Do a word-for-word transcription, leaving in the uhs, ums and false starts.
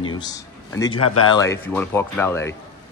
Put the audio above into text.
Use. And did you have valet if you want to park valet.